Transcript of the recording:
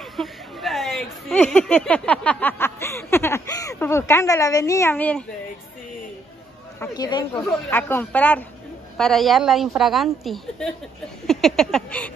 Buscando la venía, mire. Aquí vengo a comprar para hallarla infraganti.